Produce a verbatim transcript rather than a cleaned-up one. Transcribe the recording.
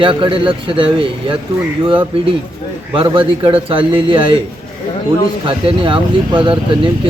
त्याकडे लक्ष द्यावे. यातून युवा पिढी बरबादीकडे चाललेली आहे. पोलीस खात्याने अंमली पदार्थ नेमके.